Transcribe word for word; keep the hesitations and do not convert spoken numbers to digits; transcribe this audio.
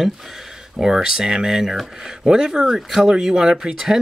Or salmon, or whatever color you want to pretend.